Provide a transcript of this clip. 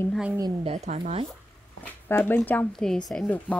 2.000 để thoải mái. Và bên trong thì sẽ được bọc.